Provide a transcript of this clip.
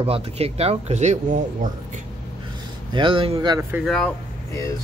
About the kickdown because it won't work. The other thing we got to figure out is